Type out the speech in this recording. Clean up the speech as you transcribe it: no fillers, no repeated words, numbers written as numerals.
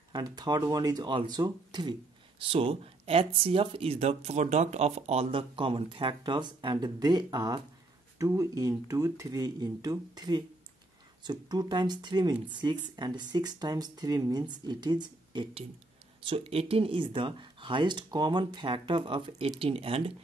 and third one is also 3. So HCF is the product of all the common factors and they are 2 into 3 into 3. So 2 times 3 means 6 and 6 times 3 means it is 18. So 18 is the highest common factor of 18 and